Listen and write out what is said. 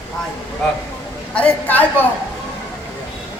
काय? अरे काय बघ.